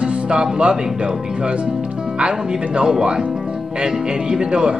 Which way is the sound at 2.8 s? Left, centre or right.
Right.